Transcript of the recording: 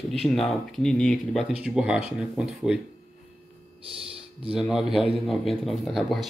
Original, pequenininho, aquele batente de borracha, né? Quanto foi? R$ 19,99. A borracha.